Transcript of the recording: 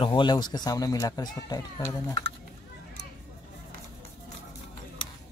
Whole है उसके सामने मिलाकर इसको टाइट कर देना।